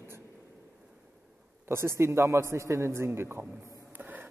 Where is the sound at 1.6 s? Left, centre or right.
Right.